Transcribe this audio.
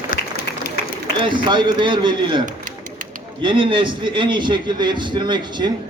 Ve saygıdeğer veliler, yeni nesli en iyi şekilde yetiştirmek için.